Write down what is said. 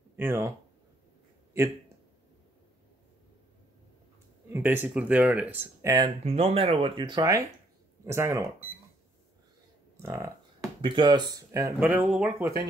You know, it basically there it is. And no matter what you try, it's not gonna work. But it will work with any